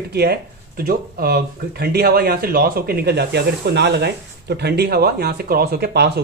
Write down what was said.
किया है तो जो ठंडी हवा यहाँ से लॉस होकर निकल जाती है। अगर इसको ना लगाएं तो ठंडी हवा यहाँ से क्रॉस होकर पास।